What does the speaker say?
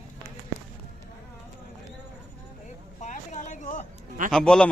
हा, बोला.